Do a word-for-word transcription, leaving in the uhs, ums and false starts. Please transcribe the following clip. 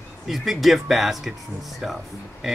These big gift baskets and stuff.